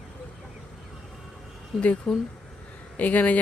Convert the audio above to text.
দেখুন এখানে।